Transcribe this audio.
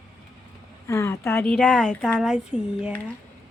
ตาดีได้ ตาร้ายเสีย